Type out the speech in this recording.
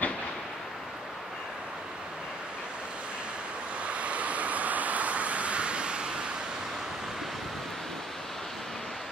(no speech)